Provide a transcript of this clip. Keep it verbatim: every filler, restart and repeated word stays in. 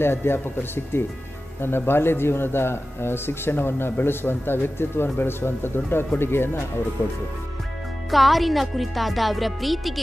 ಅಧ್ಯಾಪಕರು ಸಿಕ್ಕಿ ನನ್ನ ಬಾಲ್ಯ ಜೀವನದ ಶಿಕ್ಷಣವನ್ನು ಬೆಳೆಸುವಂಥ, ವ್ಯಕ್ತಿತ್ವವನ್ನು ಬೆಳೆಸುವಂಥ ದೊಡ್ಡ ಕೊಡುಗೆಯನ್ನು ಅವರು ಕೊಟ್ಟರು. ಕಾರಿನ ಕುರಿತಾದ ಅವರ ಪ್ರೀತಿಗೆ.